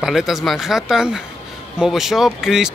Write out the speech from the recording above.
Paletas Manhattan, Mobo Shop,